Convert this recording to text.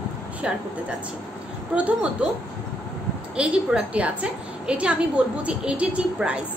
Share করতে যাচ্ছি। প্রথমত এই যে প্রোডাক্টটি আছে, এটি আমি বলবো যে এটির যে প্রাইস,